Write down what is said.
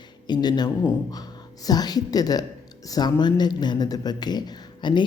ಇಂದು ನಾವು ಸಾಹಿತ್ಯದ ಸಾಮಾನ್ಯ ಜ್ಞಾನದ ಬಗ್ಗೆ ಅನೇಕ.